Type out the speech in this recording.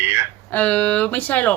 เออ ไม่ใช่หรอก